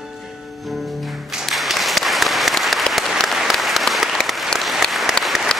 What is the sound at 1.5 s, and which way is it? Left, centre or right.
Applause, centre.